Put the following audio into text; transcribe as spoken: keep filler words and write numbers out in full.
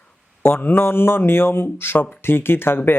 অন্য অন্য নিয়ম সব ঠিকই থাকবে।